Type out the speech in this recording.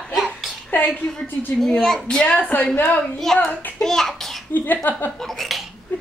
Yuck. Thank you for teaching me. Yuck. Yes, I know. Yuck. Yuck. Yuck. Yuck.